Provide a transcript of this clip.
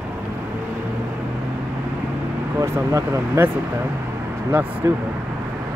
Of course, I'm not going to mess with them. I'm not stupid.